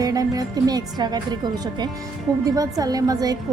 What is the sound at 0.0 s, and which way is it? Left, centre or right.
A woman's voice, centre.